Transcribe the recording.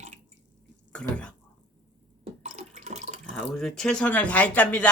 그러라고. 아, 우리 최선을 다했답니다.